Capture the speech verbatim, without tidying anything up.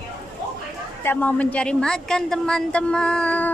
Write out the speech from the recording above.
Kita mau mencari makan, teman-teman.